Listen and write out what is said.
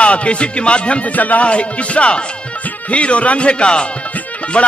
Cassette के माध्यम से चल रहा है किस्सा हीर और रांझे का। बड़ा।